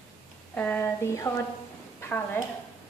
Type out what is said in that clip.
The hard palate.